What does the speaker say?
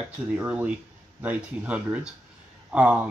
To the early 1900s.